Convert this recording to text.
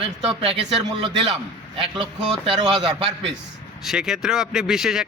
আমি তো প্যাকেজের মূল্য দিলাম 1,13,000 পার পিস। সেক্ষেত্রেও আপনি বিশেষ।